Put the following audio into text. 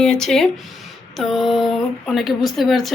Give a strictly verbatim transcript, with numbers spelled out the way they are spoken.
নিয়েছি। তো অনেকে বুঝতে পারছে।